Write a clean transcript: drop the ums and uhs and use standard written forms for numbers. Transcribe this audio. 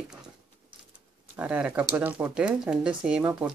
அரை அரை கப்பு தான் போட்டு ரெண்டும் சேமாக போட்டு.